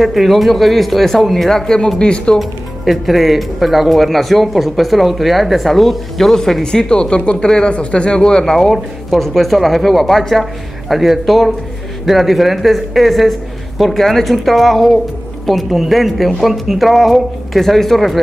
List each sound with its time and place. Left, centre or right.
0.0 s speech: centre
2.0 s speech: centre
2.3 s speech: centre